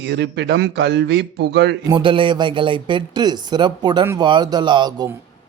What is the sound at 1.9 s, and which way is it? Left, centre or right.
Speech, right.